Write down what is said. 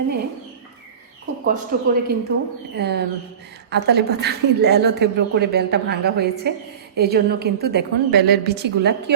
এখানে খুব কষ্ট করে কিন্তু আতালে পাতালে লেলো থেবড়ো করে বেলটা ভাঙা হয়েছে। এই জন্য কিন্তু দেখুন বেলের বিচিগুলা কি